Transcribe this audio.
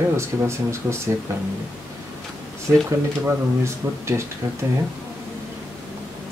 उसके बाद से हम इसको सेव करेंगे। सेव करने के बाद हम इसको टेस्ट करते हैं।